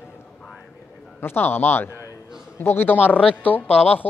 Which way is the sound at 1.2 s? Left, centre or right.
Left.